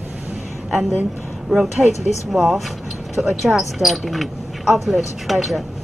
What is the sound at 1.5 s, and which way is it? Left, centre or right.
Speech, centre.